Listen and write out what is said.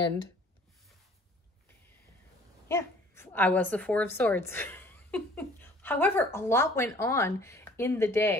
And yeah, I was the Four of Swords. However, a lot went on in the day.